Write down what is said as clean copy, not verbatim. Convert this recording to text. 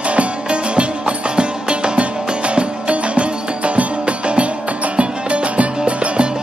(no speech)